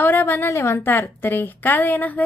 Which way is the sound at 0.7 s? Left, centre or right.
Left.